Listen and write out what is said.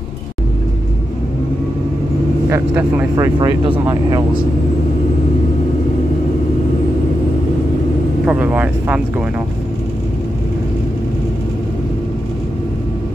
Yeah, it's definitely free, it doesn't like hills. Probably why its fan's going off.